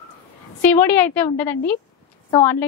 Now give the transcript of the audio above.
COD అయితే ఉండదండి. So online.